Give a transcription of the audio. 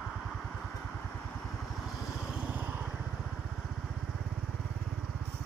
(no speech)